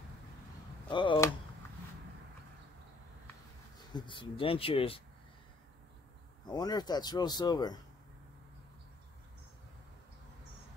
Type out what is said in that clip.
Uh-oh. Some dentures. I wonder if that's real silver.